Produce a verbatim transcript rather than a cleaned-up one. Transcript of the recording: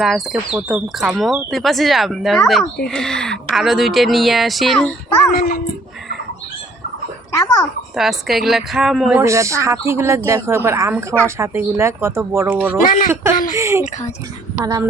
আজকে প্রথম খামো। তুই পাশে যাম, দেখ আরো দুইটা নিয়ে আসিল। তো আজকে এগুলা খামো। ওই জায়গা সাথীগুলা দেখো একবার, আম খাওয়া সাথীগুলা কত বড় বড়। আর আমরা।